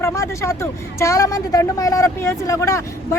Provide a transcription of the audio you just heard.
ప్రమాదశాత్తు చాలా మంది దండుమైలారం పిహెచ్సిలో కూడా.